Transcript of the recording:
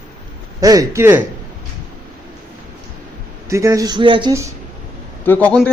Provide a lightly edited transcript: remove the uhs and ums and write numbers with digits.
এই কিরে, তুই এখানে এসে শুয়ে আছিস? তুই কখন থেকে?